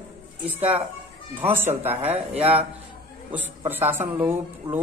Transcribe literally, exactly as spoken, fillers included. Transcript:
इसका धौंस चलता है या उस प्रशासन लोग लोग।